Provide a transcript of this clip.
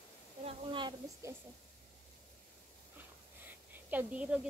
Pero akong na-harvest, guys, oh. Kaldero.